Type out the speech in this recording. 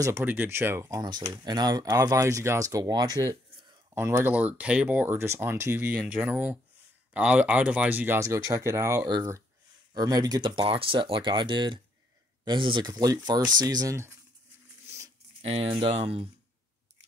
Is a pretty good show, honestly. And I advise you guys go watch it on regular cable or just on TV in general. I advise you guys go check it out, or maybe get the box set like I did. This is a complete first season. And